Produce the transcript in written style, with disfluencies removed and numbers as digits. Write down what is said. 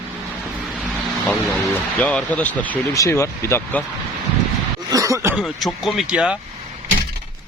Allah Allah. Ya arkadaşlar, şöyle bir şey var. Bir dakika. Çok komik ya.